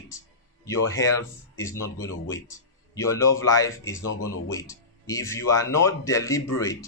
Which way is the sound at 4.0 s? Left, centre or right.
Left.